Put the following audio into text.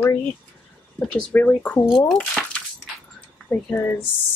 Which is really cool because